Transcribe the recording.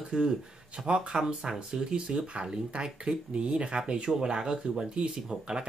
คือเฉพาะคำสั่งซื้อที่ซื้อผ่านลิงก์ใต้คลิปนี้นะครับในช่วงเวลาก็คือวันที่ 16 กรก